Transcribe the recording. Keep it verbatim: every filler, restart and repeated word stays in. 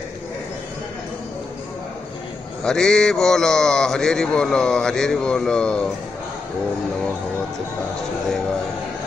ହରି ବୋଲ, ହରି ହରି ବୋଲ, ହରି ହରି ବୋଲ। ଓମ୍ ନମୋ ଭଗବତେ ବାସୁଦେବାୟ।